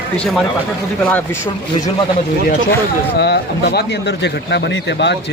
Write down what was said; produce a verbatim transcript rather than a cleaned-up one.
વિશે મારી પાછળ સુધી પહેલાં વિઝ્યુઅલ વિઝ્યુઅલમાં તમે જોઈ રહ્યા છો. અ, અમદાવાદની અંદર જે ઘટના બની તે બાદ.